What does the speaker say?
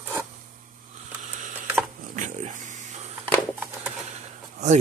Okay. I think